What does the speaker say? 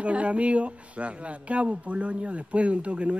Con un amigo, en el Cabo Polonio, después de un toque nuevo.